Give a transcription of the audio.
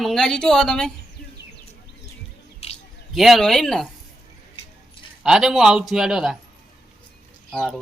મંગાજી, ચો હો તમે? ઘેર હોય એમ ને? હા, તો હું આવું જ છું, હેડો તા. સારું.